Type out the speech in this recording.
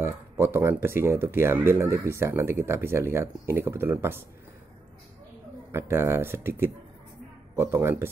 potongan besinya itu diambil, nanti kita bisa lihat. Ini kebetulan pas ada sedikit potongan besi.